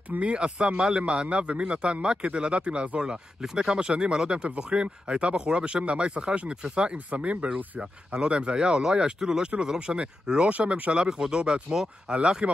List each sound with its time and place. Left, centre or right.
0.2 s speech: right
3.0 s speech: right
7.1 s speech: right
7.8 s speech: right
8.5 s speech: right
9.8 s speech: right; by 11.4 s centre
12.1 s speech: right